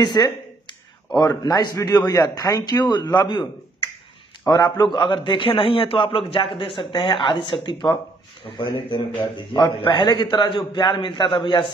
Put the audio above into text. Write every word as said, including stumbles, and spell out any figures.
से। और nice video भैया, thank you, love you. और आप लोग अगर देखे नहीं है तो आप लोग जाकर देख सकते हैं आदिशक्ति पर। तो पहले की तरह प्यार दीजिए। और पहले की तरह जो प्यार मिलता था भैया।